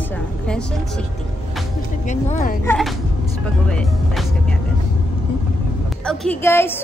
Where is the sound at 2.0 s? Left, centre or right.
Left.